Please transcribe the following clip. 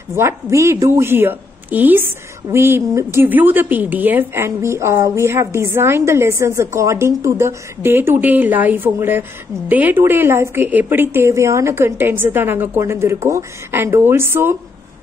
What we do here is we give you the PDF and we have designed the lessons according to the day-to-day life. உங்களோட day to day lifeக்கு எப்படி தேவையான contents தான் நாங்கள் கொண்டு வந்திருக்கோம். And also